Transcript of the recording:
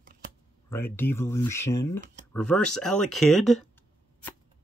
Right, Devolution. Reverse Elekid.